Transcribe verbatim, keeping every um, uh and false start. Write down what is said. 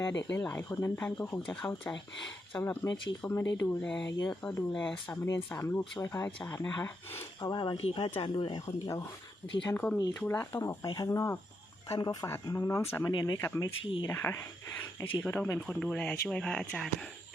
เด็กหลายๆคนนั้นท่านก็คงจะเข้าใจสำหรับแม่ชีก็ไม่ได้ดูแลเยอะก็ดูแลสามเณรสามรูปช่วยพระอาจารย์นะคะ เพราะว่าบางทีพระอาจารย์ดูแลคนเดียวบางทีท่านก็มีธุระต้องออกไปข้างนอก ท่านก็ฝากน้องๆสามเณรไว้กับแม่ชีนะคะ แม่ชีก็ต้องเป็นคนดูแลช่วยพระอาจารย์